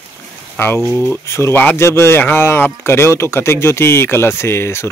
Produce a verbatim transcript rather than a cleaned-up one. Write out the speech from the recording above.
और शुरुआत जब यहाँ आप करे हो तो कतेक ज्योति कलश से शुरू?